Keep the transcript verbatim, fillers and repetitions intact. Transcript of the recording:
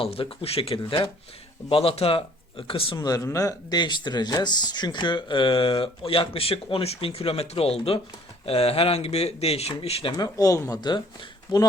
Aldık bu şekilde. Balata kısımlarını değiştireceğiz. Çünkü e, yaklaşık on üç bin kilometre oldu. E, herhangi bir değişim işlemi olmadı. Bunu